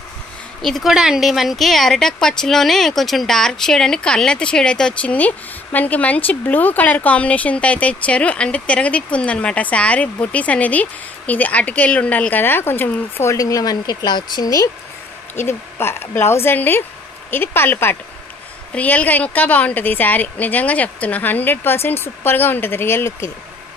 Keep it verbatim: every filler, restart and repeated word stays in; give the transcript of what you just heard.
ఇది కూడా అండి మనకి అరటాక్ పచ్చిలోనే కొంచెం డార్క్ షేడ్ అండి, కళ్ళెత్త షేడ్ అయితే వచ్చింది. మనకి మంచి బ్లూ కలర్ కాంబినేషన్తో అయితే ఇచ్చారు. అంటే తిరగదిప్పు ఉందన్నమాట శారీ బుటీస్ అనేది. ఇది అటుకెళ్ళి ఉండాలి కదా, కొంచెం ఫోల్డింగ్లో మనకి ఇట్లా వచ్చింది. ఇది బ్లౌజ్ అండి, ఇది పళ్ళుపాటు. రియల్గా ఇంకా బాగుంటుంది ఈ శారీ, నిజంగా చెప్తున్నా, హండ్రెడ్ పర్సెంట్ సూపర్గా ఉంటుంది రియల్ లుక్ ఇది.